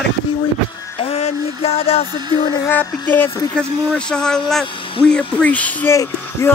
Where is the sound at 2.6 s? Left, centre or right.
Left.